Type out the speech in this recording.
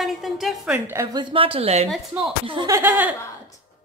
Anything different with Madeline? Let's not talk about that.